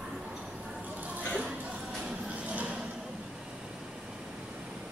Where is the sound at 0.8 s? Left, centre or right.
Right.